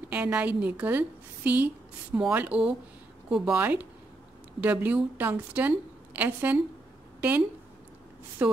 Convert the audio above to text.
Ni nickel, C small o cobalt, W tungsten, Sn tin,